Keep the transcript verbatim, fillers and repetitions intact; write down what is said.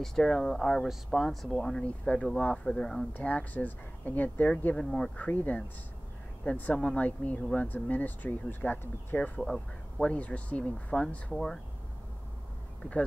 Still are responsible underneath federal law for their own taxes, and yet they're given more credence than someone like me who runs a ministry who's got to be careful of what he's receiving funds for, because